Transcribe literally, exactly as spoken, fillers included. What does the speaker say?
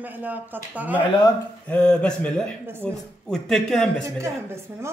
معلاق قطعه. معلاق آه، بس ملح، بس ملح. والتكه هم بس ملح. هم بس ملح.